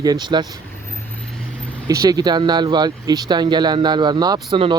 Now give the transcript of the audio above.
Gençler. İşe gidenler var, işten gelenler var. Ne yapsın?